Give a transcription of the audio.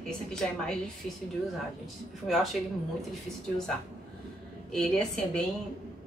Esse aqui já é mais difícil de usar, gente. Esse perfume eu acho ele muito difícil de usar. Ele, assim, é bem...